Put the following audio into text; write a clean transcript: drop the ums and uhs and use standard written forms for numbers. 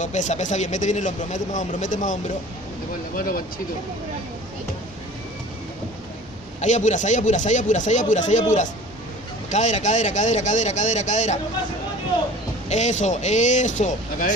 Pesa, pesa bien, mete bien el hombro, mete más hombro, mete más hombro. Con la mano, Panchito. Ahí apuras, ahí apuras, ahí apuras, ahí apuras, ahí apuras. Cadera, cadera, cadera, cadera, cadera, cadera. Eso, eso.